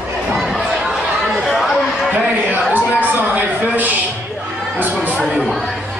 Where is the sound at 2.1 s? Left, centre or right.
Right.